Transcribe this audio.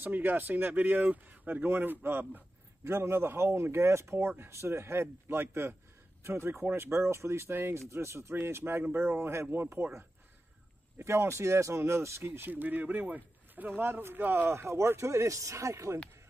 Some of you guys seen that video. We had to go in and drill another hole in the gas port so that it had like the 2 3/4 inch barrels for these things. And this is a 3-inch Magnum barrel, only had one port. If y'all want to see that, it's on another skeet shooting video. But anyway, I done a lot of work to it. It's cycling.